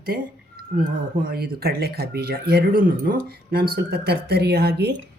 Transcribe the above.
ಮತ್ತು ಇದು ಕಡಲೆಕಾಯಿ ಬೀಜ ಎರಡೂ ನಾನು ಸ್ವಲ್ಪ ತರ್ತರಿಯಾಗಿ.